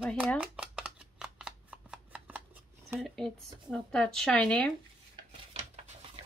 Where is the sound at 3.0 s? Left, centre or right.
Centre.